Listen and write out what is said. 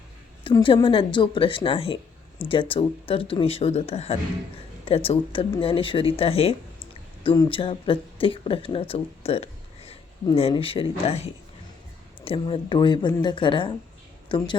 तुमच्या मनात जो प्रश्न आहे, ज्याचं उत्तर तुम्ही शोधत आहात, त्याचं उत्तर ज्ञानेश्वरीत आहे. तुमच्या प्रत्येक प्रश्नाचं उत्तर ज्ञानेश्वरीत आहे. त्यामुळे डोळे बंद करा. तुमच्या.